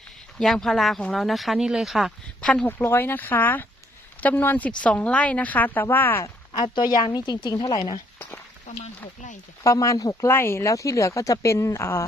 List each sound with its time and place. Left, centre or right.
0.3 s speech: centre
2.4 s speech: centre
2.6 s a woman's voice: left
6.5 s a woman's voice: left
9.6 s speech: left
10.2 s speech: left